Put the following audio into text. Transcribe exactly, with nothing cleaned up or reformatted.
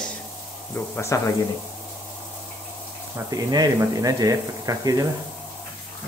Duh, basah lagi nih. Matiinnya ya dimatiin aja ya, pakai kaki aja lah.